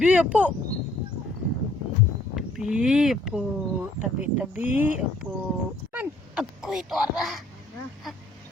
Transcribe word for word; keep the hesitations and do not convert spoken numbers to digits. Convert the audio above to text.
Tabi po. Tabi po. Tabi, tabi po. Man, agkoy to ara.